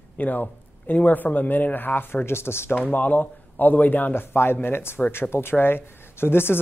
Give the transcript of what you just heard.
You know, anywhere from a minute and a half for just a stone model, all the way down to 5 minutes for a triple tray. So this is